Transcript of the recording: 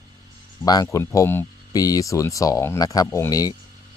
บางขุนพรหมปี 02 นะครับ องค์นี้